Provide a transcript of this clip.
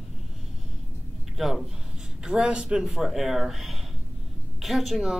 Got grasping for air, catching on.